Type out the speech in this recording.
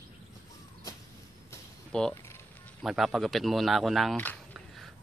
Po, magpapagupit muna ako ng